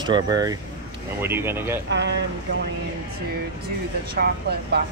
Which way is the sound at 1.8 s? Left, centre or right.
Right.